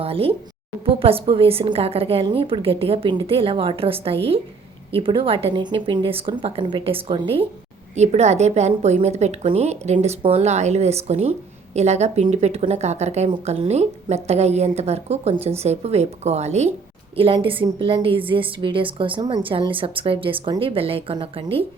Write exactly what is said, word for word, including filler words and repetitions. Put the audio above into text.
ఉప్పు పసుపు వేసిన కాకరకాయలని ఇప్పుడు గట్టిగా పిండితే ఇలా వాటర్ వస్తాయి. ఇప్పుడు వాటన్నిటిని పిండేసుకుని పక్కన పెట్టేసుకోండి. ఇప్పుడు అదే ప్యాన్ పొయ్యి మీద పెట్టుకుని రెండు స్పూన్ల ఆయిల్ వేసుకొని ఇలాగా పిండి పెట్టుకున్న కాకరకాయ ముక్కల్ని మెత్తగా అయ్యేంత వరకు కొంచెం సేపు వేపుకోవాలి. ఇలాంటి simple and easiest videos కోసం మన ఛానల్ని సబ్స్క్రైబ్ చేసుకోండి, బెల్ ఐకాన్ నొక్కండి.